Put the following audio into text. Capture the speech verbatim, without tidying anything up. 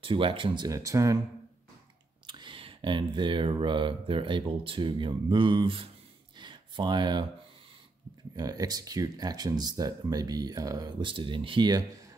Two actions in a turn, and they're uh, they're able to you know move, fire, uh, execute actions that may be uh, listed in here.